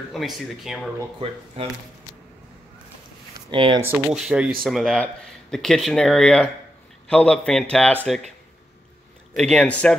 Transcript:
Let me see the camera real quick, huh? And so we'll show you some of that. The kitchen area held up fantastic. Again, 7.